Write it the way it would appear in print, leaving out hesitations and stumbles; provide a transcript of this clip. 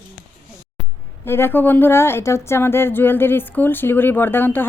এই দেখো বন্ধুরা, এটা হচ্ছে আমাদের জুয়েলদের স্কুল, শিলিগুড়ি বরদাকান্ত।